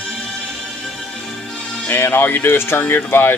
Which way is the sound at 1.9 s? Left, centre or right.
Left.